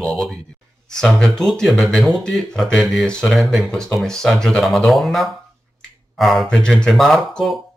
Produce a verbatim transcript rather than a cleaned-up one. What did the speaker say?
Nuovo video. Salve a tutti e benvenuti, fratelli e sorelle, in questo messaggio della Madonna al veggente Marco.